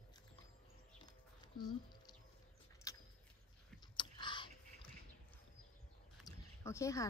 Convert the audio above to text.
โอเคค่ะ